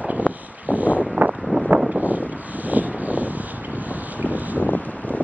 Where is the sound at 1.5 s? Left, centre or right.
Right.